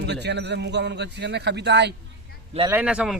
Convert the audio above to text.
করছিস কেন? তোদের মুখ এমন করছিস কেন? খাবি তাই লেলাই না সমান।